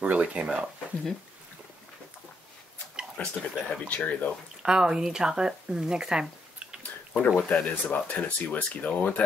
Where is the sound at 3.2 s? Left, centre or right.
Left.